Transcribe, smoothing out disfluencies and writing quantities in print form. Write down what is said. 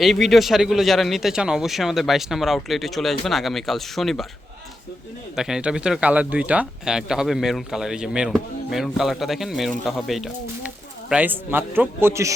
এই ভিডিও শাড়িগুলো যারা নিতে চান অবশ্যই আমাদের 22 নম্বর আউটলেটে চলে আসবেন আগামীকাল শনিবার। দেখেন এটার ভিতরে কালার দুইটা, একটা হবে মেরুন কালার, এই যে মেরুন কালারটা দেখেন, মেরুনটা হবে এটা। প্রাইস মাত্র 2500।